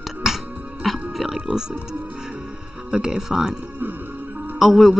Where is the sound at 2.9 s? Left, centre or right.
Centre.